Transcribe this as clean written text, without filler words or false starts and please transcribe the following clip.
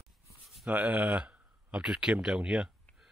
I've just came down here.